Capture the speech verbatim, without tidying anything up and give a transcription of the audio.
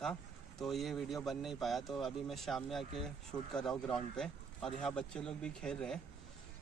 था तो ये वीडियो बन नहीं पाया, तो अभी मैं शाम में आके शूट कर रहा हूँ ग्राउंड पे और यहाँ बच्चे लोग भी खेल रहे हैं।